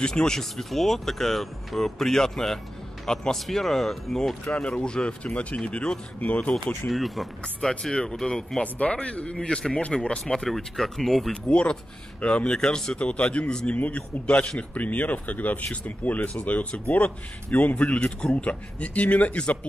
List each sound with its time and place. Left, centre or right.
0.0 s speech: centre
4.6 s a man's voice: centre
6.9 s speech: centre
7.9 s a man's voice: centre
11.5 s a man's voice: centre
13.7 s speech: left
14.2 s a man's voice: left